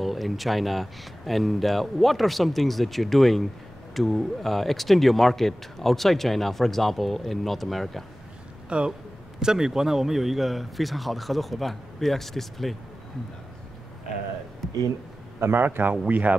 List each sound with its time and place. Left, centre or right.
0.0 s speech: centre
8.6 s speech: right
9.4 s speech: centre
15.4 s a man's voice: right
16.1 s speech: right